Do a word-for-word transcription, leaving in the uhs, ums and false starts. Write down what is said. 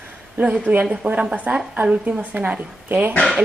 Los estudiantes podrán pasar al último escenario, que es el